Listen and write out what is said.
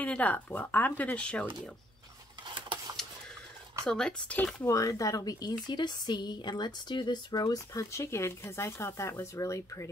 It up? Well, I'm going to show you. So let's take one that'll be easy to see, and let's do this rose punch again because I thought that was really pretty.